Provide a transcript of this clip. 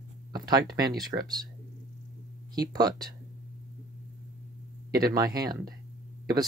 of typed manuscripts. He put it in my hand. It was